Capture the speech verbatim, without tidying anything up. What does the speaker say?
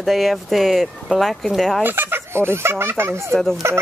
They have the black in the eyes horizontal instead of.